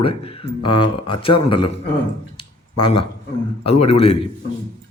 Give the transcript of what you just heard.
കൂടെ അച്ചാറുണ്ടല്ലോ, മാങ്ങ, അതും അടിപൊളിയായിരിക്കും.